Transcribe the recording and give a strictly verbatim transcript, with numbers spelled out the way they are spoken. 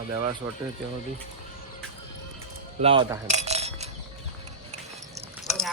દવા સોટે ત્યાં સુધી લાવો તાહન.